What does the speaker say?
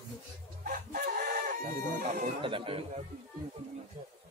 কাপড়টা দেখা গেল।